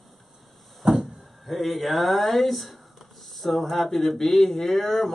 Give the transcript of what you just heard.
Hey guys, so happy to be here.